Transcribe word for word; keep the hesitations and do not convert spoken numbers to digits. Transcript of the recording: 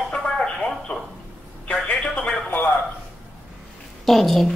Vamos trabalhar junto, que a gente é do mesmo lado. Entendi.